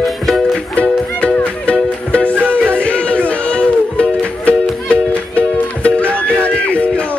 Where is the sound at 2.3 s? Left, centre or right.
Right.